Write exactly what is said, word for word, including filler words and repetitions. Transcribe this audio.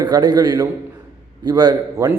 கடைகளிலும் இவர் வண்டி.